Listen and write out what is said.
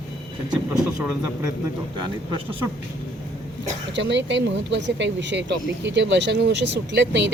त्यांचे प्रश्न सोडवण्याचा प्रयत्न करतो आणि प्रश्न सुटतील. त्याच्यामध्ये काही महत्त्वाचे काही विषय, टॉपिक की जे वर्षानुवर्ष सुटलेच नाही.